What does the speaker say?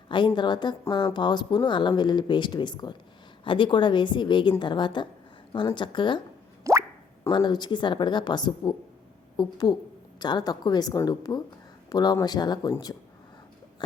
అయిన తర్వాత మనం పావు స్పూను అల్లం వెల్లుల్లి పేస్ట్ వేసుకోవాలి. అది కూడా వేసి వేగిన తర్వాత మనం చక్కగా మన రుచికి సరిపడగా పసుపు, ఉప్పు చాలా తక్కువ వేసుకోండి ఉప్పు, పులావ్ మసాలా కొంచెం.